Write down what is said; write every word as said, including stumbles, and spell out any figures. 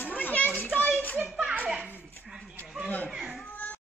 我先找一起罢了。